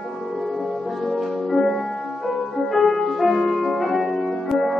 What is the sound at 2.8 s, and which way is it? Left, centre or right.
Music, centre.